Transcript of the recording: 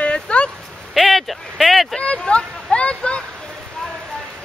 Hands up! Hands up! Hands up! Hands up! Hands up!